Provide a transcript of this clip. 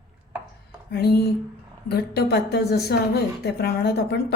आणि घट्ट पातळ जसं हवं आहे त्या प्रमाणात आपण.